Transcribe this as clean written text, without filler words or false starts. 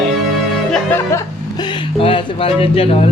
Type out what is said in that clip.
Ayan, si Pare dyan, oh.